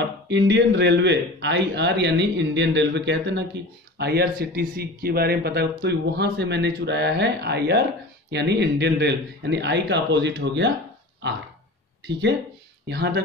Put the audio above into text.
Indian railway, IR यानी Indian railway कहते हैं ना कि IRCTC के बारे में पता, तो वहां से मैंने चुराया है IR यानी इंडियन रेल, यानी आई का अपोजिट हो गया R। ठीक है, यहां तक।